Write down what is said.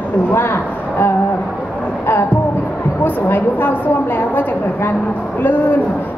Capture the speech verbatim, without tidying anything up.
หรือว่า ผู้ผู้สูงอายุเข้าส้วมแล้วก็จะเกิดการลื่น